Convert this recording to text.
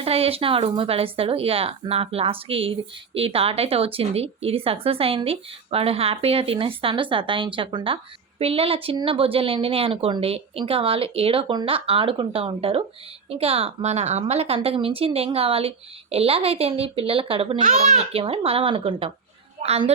Try చేసినా వాడు ఉమ్మి పడేస్తాడు. ఇక నాకు లాస్ట్కి ఈ థాట్ అయితే వచ్చింది, ఇది సక్సెస్ అయింది. వాడు హ్యాపీగా తినేస్తాడు సతాయించకుండా. పిల్లల చిన్న బొజ్జలు నిండినాయి అనుకోండి, ఇంకా వాళ్ళు ఏడవకుండా ఆడుకుంటూ ఉంటారు. ఇంకా మన అమ్మలకు అంతకు మించింది ఏం కావాలి? ఎలాగైతే ఏంది, పిల్లల కడుపు నిండడం ముఖ్యమని మనం అనుకుంటాం. అందులో.